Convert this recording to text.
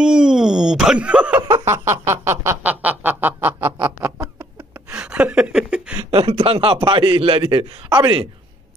Entah ngapain lah dia. Apa ini?